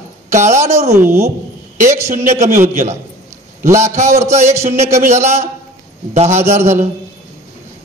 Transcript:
काळानुरूप एक शून्य कमी होत गेला. लाखावरचा एक शून्य कमी झाला, 10,000 झालं.